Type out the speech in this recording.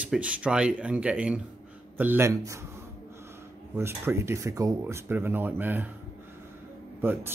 Bit straight and getting the length was pretty difficult. It was a bit of a nightmare, but